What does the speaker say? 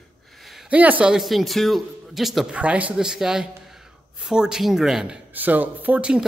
I think that's the other thing too, just the price of this guy, 14 grand. So 14,000.